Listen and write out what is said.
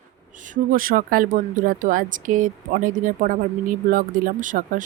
শুভ সকাল বন্ধুরা। তো আজকে অনেক দিনের পর আবার মিনি ব্লগ দিলাম। সকাল।